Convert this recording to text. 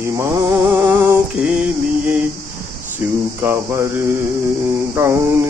माँ के लिए शिव का वरदान।